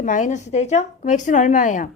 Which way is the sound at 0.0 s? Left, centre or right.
Left.